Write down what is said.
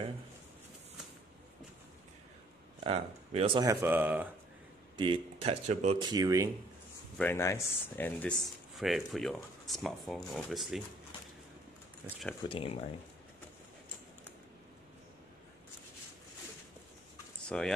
We also have a detachable keyring, very nice, and this where you put your smartphone, obviously. Let's try putting in mine.